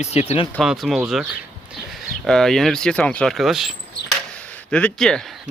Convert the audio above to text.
Bisikletinin tanıtımı olacak. Yeni bisiklet almış arkadaş. Dedik ki